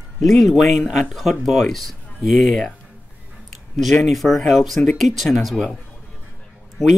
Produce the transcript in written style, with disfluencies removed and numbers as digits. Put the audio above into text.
Lil Wayne at Hotboys, yeah. Jennifer helps in the kitchen as well. We